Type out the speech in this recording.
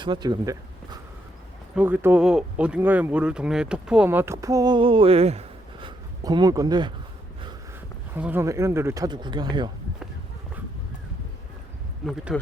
쳐놨지 근데. 여기 또 어딘가에 모를 동네에 덕포, 아마 덕포에 골목일 건데 항상 저는 이런 데를 자주 구경해요. 놀이터.